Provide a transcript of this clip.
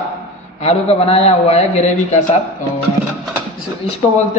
आलू का बनाया हुआ है ग्रेवी का साथ, और इसको बोलते।